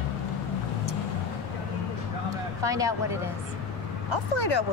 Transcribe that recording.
Find out what it is. I'll find out.